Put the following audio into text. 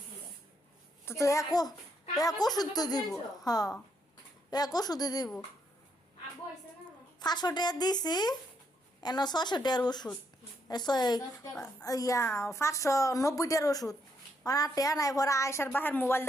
তো তো এক এক ওষুধ তো দিব। হ্যাঁ, এক ওষুধ দিব। 500 টাকা দিছি, এন 600 টাকার ওষুধ, ইয়া 590 টাকার ওষুধ। অনার টাকা নাই, পরে আয়সার বাহের মোবাইল।